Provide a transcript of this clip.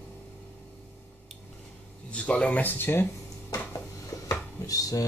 You just got a little message here, which says,